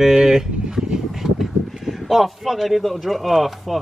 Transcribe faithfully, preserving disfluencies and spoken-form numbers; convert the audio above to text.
Oh fuck, I need to draw. Oh fuck.